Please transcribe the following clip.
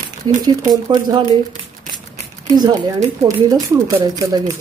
किंचित होलपट झाले की झाले आणि फोडणीला सुरू करायचं लगेच.